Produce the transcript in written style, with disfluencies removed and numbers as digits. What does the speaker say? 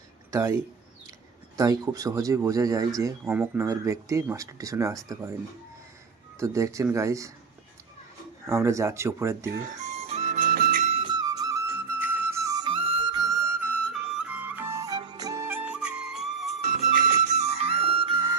তাই তাই খুব সহজেই বোঝা যায় যে অমুক নামের ব্যক্তি মাস্টার স্টেশনে আসতে পারেনি। তো দেখছেন গাইস, আমরা যাচ্ছি উপরের দিকে।